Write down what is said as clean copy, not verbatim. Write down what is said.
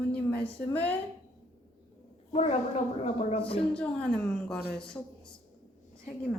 부모님 말씀을 몰라 몰라 몰라 몰라 몰라. 순종하는 거를 새기면.